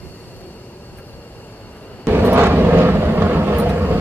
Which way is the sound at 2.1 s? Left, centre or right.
Right.